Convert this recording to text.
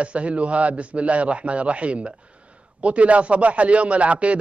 أستهلها بسم الله الرحمن الرحيم. قتل صباح اليوم العقيد.